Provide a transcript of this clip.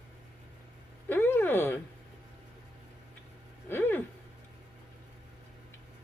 Mmm. Mmm.